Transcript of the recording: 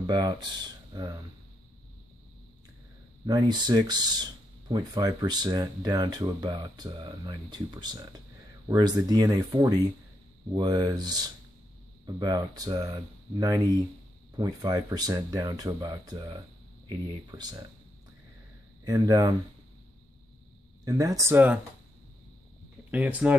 About 96.5% down to about 92%, whereas the DNA40 was about 90.5% down to about 88%. And that's and it's not